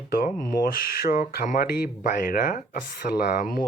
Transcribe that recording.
তো মৎস্য খামারি বাইরা, আসসালামু।